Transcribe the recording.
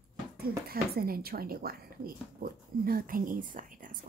2021, we put nothing inside. That's